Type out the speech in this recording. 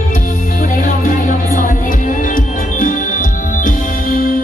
ผู้ใดลองได้ลองซอยได้เด้อ